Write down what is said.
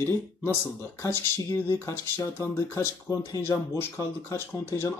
Nasıldı? Kaç kişi girdi, kaç kişi atandı, kaç kontenjan boş kaldı, kaç kontenjan